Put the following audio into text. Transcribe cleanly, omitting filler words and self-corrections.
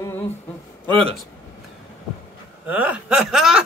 Look at this.